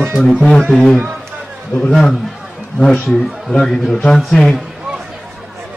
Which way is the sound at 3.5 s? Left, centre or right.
Centre.